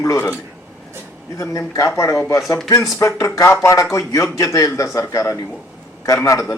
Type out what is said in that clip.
ಬೆಂಗಳೂರಲ್ಲಿ. ಇದನ್ನ ನಿಮ್ ಕಾಪಾಡ, ಒಬ್ಬ ಸಬ್ ಇನ್ಸ್ಪೆಕ್ಟರ್ ಕಾಪಾಡಕ್ಕೂ ಯೋಗ್ಯತೆ ಇಲ್ಲದ ಸರ್ಕಾರ ನೀವು ಕರ್ನಾಟಕದಲ್ಲಿ.